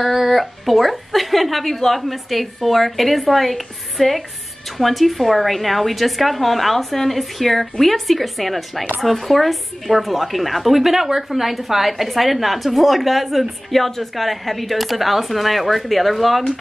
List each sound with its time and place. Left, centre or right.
0.0 s speech: centre